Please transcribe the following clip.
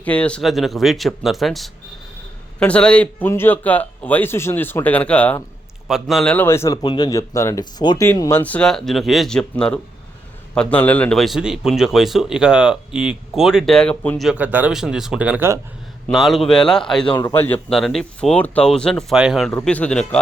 కేజెస్గా దీని యొక్క వెయిట్ చెప్తున్నారు ఫ్రెండ్స్. అలాగే ఈ పుంజు యొక్క వయసు విషయం తీసుకుంటే కనుక 14 నెలల వయసు గల పుంజు అని చెప్తున్నారండి. 14 మంత్స్గా దీని యొక్క ఏజ్ చెప్తున్నారు. 14 నెలలు అండి వయసు ఇది పుంజు యొక్క వయసు. ఇక ఈ కోడి డేగ పుంజు యొక్క ధర విషయం తీసుకుంటే కనుక 4,500 రూపాయలు చెప్తున్నారండి. 4,500 రూపీస్గా దీని యొక్క.